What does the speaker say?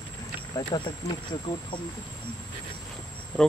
តែចុះទឹកនេះគឺគូធំតិច។